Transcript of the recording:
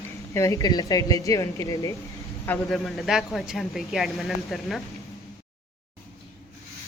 तेव्हा इकडल्या साईडला जेवण केलेले. अगोदर म्हणलं दाखवा छानपैकी आणि मग नंतर ना.